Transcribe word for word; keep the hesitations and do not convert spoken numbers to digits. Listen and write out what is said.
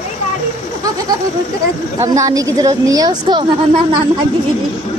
अब नानी की जरूरत नहीं है उसको। नाना नाना की।